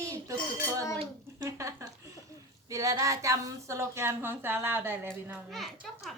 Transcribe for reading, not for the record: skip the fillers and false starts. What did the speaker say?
ทุกทุกๆคน ปิรดาจำสโลแกนของสาวลาวได้เลยพี่น้อง แม่เจ้าค่ะ